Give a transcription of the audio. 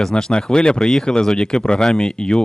Значна хвиля приїхали завдяки програмі.